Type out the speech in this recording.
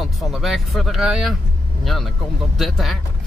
Van de weg verdraaien. Ja, dan komt op dit, hè.